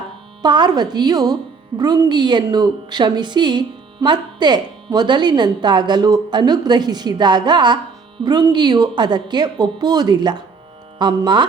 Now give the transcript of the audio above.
ಪಾರ್ವತಿಯು ಭೃಂಗಿಯನ್ನು ಕ್ಷಮಿಸಿ ಮತ್ತೆ ಮೊದಲಿನಂತಾಗಲು ಅನುಗ್ರಹಿಸಿದಾಗ ಭೃಂಗಿಯು ಅದಕ್ಕೆ ಒಪ್ಪುವುದಿಲ್ಲ. ಅಮ್ಮ.